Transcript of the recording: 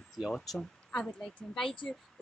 28. I would like to invite you.